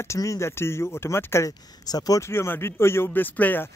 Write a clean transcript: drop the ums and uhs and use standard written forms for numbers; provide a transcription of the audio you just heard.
That means that you automatically support Real Madrid or your best player?